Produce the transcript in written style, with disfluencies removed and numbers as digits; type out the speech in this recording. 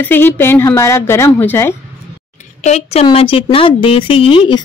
जैसे ही पैन हमारा गर्म हो जाए, 1 चम्मच जितना देसी घी इस